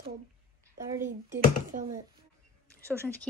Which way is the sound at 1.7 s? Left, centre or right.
Right.